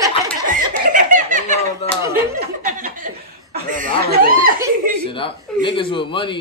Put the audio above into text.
Hell nah. Hell nah, I rather shit, niggas with money.